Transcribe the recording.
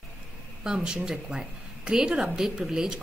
Permission required. Create or update privilege.